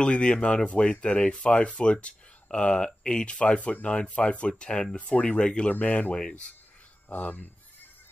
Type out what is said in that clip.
The amount of weight that a 5'8", 5'9", 5'10", 40 regular man weighs.